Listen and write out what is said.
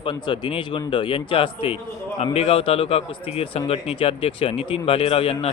पंच दिनेश गुंड यांच्या हस्ते आंबेगाव तालुका कुस्तीगीर संघटनेचे अध्यक्ष नितीन भालेराव यांना.